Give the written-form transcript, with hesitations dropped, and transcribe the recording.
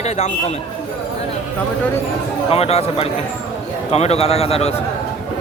এটাই দাম কমে। টমেটো আছে বাড়িতে, টমেটো গাদা গাদা রয়েছে।